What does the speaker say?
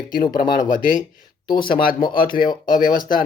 વ્યક્તિનું પ્રમાણ વધે તો સમાજમાં અવ્યવસ્થા.